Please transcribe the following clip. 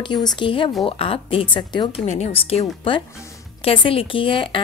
Use की है वो आप देख सकते हो कि मैंने उसके ऊपर कैसे लिखी है।